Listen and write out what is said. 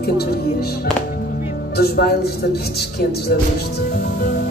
Cantorias, dos bailes das noites quentes de agosto.